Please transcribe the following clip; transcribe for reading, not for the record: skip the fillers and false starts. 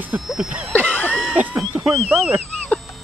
It's the twin brother.